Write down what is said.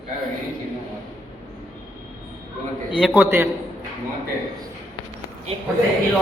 71. 71. 71 kilo.